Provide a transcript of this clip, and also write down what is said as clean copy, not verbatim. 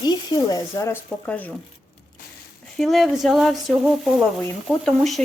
І філе, зараз покажу. Філе взяла всього половинку, тому що